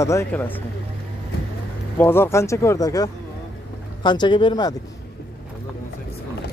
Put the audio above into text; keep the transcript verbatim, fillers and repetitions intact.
Da ikkalasi. Bozor qancha ko'rdi aka? Qanchaga bermadik? Bozor o'n sakkiz qildi.